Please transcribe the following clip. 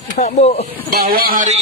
Bu. Bahwa hari